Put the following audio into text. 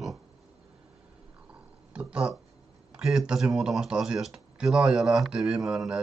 Kiittäisin muutamasta asiasta. Tilaaja lähti viime yönä.